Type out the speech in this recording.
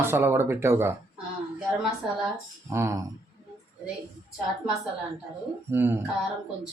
మసాలా కూడా పెట్టావుగా. గరం మసాలా, అదే చాట్ మసాలా అంటారు. కారం కొంచెం.